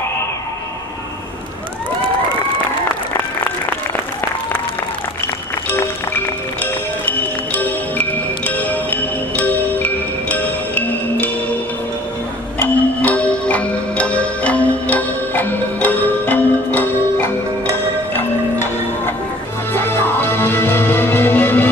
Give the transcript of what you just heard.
(no speech)